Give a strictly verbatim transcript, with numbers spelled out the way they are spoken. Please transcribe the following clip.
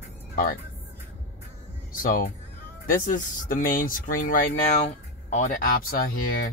All right. So this is the main screen right now. All the apps are here.